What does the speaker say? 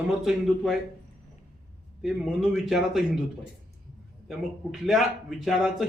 समोरचं हिंदुत्व आहे ते मनोविचाराचं हिंदुत्व आहे. त्यामुळे कुठल्या विचाराचं.